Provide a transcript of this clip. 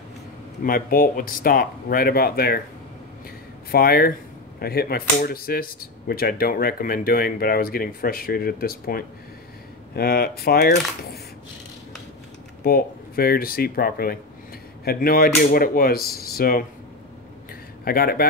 My bolt would stop right about there. Fire, I hit my forward assist, which I don't recommend doing, but I was getting frustrated at this point. Fire, bolt, failure to seat properly. Had no idea what it was, so I got it back.